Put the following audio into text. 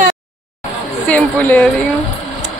Shampoo ले रही हूँ।